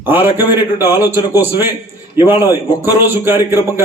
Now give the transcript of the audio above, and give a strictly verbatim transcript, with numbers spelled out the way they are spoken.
ఆ రకమైనటువంటి ఆలోచన కోసమే ఇవాళ ఒక్కరోజు కార్యక్రమంగా.